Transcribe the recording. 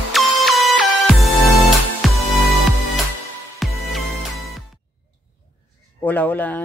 Hola, hola.